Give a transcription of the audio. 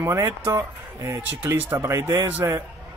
Monetto, ciclista braidese.